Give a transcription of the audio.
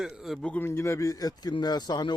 Bugün yine bir etkinliğe sahne.